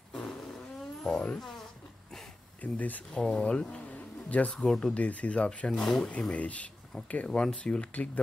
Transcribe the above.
All. In this all, just go to this is option move image. Okay, once you will click the